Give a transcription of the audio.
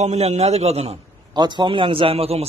Familiyan nədir, qadınan? Ad familiyanı zəhmət olmasa.